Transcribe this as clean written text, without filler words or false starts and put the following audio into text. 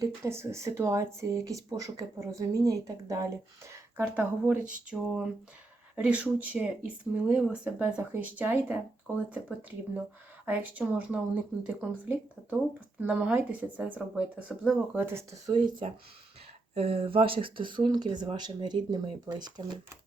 Ситуації, якісь пошуки порозуміння і так далі. Карта говорить, що рішуче і сміливо себе захищайте, коли це потрібно. А якщо можна уникнути конфлікту, то намагайтеся це зробити, особливо коли це стосується ваших стосунків з вашими рідними і близькими.